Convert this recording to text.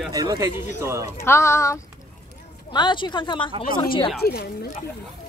哎，你们可以继续走了。好好好，妈要去看看吗？我们上去了。